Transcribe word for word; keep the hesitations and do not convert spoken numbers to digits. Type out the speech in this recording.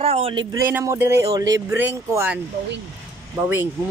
Oh, libre na mo dire oh, libreng kuan. Bawing. Bawing.